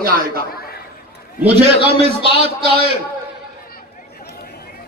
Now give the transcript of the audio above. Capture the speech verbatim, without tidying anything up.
आएगा। मुझे गम इस बात का है।